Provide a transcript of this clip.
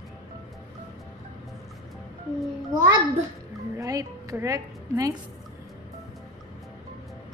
Wub. Right, correct. Next.